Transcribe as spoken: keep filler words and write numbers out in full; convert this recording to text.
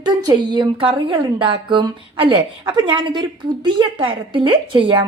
ചെയ്യും, കറികൾ ഉണ്ടാക്കും, അല്ലേ? അപ്പം ഞാനിതൊരു പുതിയ തരത്തിൽ ചെയ്യാൻ.